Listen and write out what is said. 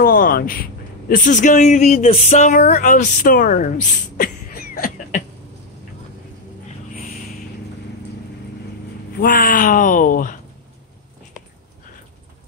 Long. This is going to be the summer of storms. Wow.